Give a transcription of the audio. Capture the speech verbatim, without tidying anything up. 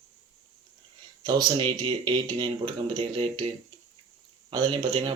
Thousand eighty eighty nine போட்டிருக்காங்க பார்த்தீங்கன்னா rate. அதுலேயும் பார்த்தீங்கன்னா.